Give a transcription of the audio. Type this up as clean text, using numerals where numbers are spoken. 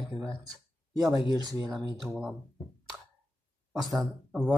Követsz. Ja, meg írsz véleményt rólam. Aztán.